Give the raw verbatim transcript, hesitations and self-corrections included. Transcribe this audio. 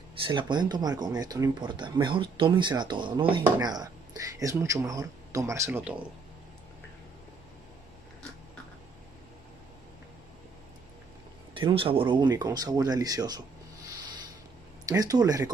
Se la pueden tomar con esto, no importa. Mejor tómensela toda, no dejen nada. Es mucho mejor tomárselo todo. Tiene un sabor único, un sabor delicioso. Esto les recomiendo.